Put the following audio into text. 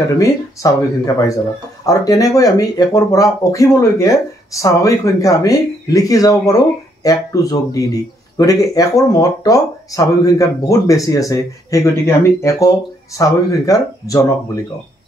তুমি স্বাভাৱিক সংখ্যা পাই যাবা। আৰু তেনেকৈ আমি 1ৰ পৰা অসীমলৈকে স্বাভাৱিক সংখ্যা আমি লিখি যাব পাৰোঁ একটো যোগ দি দি। গতিকে একৰ মহত্ব স্বাভাৱিক সংখ্যাত বহুত বেছি আছে। সেই গতিকে আমি একক স্বাভাৱিক সংখ্যাৰ জনক বুলি কওঁ।